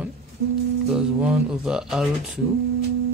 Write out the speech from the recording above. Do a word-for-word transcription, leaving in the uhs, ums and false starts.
Plus one over R two.